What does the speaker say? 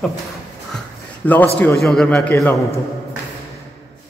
अब लॉस्ट ही हो जाऊँ अगर मैं अकेला हूँ तो।